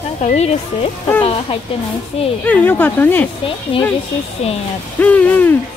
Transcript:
なんかウイルスとかは入ってないし、うん、よかったね。乳児湿疹や。うんうん。